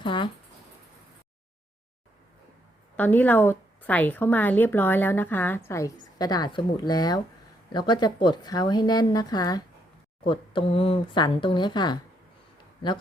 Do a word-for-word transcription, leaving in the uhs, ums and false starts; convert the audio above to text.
คะ ตอนนี้เราใส่เข้ามาเรียบร้อยแล้วนะคะ ใส่กระดาษสมุดแล้ว เราก็จะกดเขาให้แน่นนะคะ กดตรงสันตรงนี้ค่ะ แล้ว